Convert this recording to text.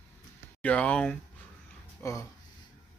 Got home.